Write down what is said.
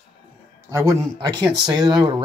I can't say that I would